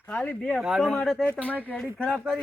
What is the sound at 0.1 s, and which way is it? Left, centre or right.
Speech, centre.